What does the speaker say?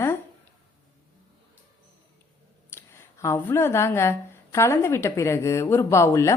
அவ்வளோதாங்க. கலந்து விட்ட பிறகு ஒரு பவுலில்